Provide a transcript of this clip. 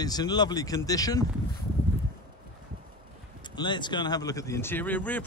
It's in lovely condition. Let's go and have a look at the interior. Rear